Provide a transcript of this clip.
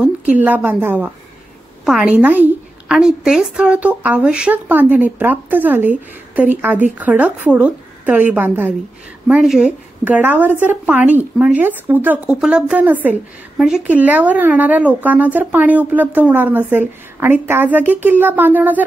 किल्ला बांधावा. पाणी नाही आणि ते स्थळ तो आवश्यक बांधणे प्राप्त झाले तरी आधी खडक फोडून तळी बांधावी. म्हणजे गडावर जर पाणी म्हणजेच उदक उपलब्ध नसेल, म्हणजे किल्ल्यावर राहणाऱ्या लोकांना जर पाणी उपलब्ध होणार नसेल आणि त्या जागी किल्ला बांधणं जर